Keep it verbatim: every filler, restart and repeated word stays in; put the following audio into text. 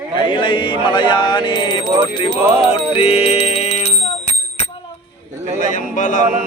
கைலை மலையானே போற்றி போற்றி. தில்லையம்பலம்.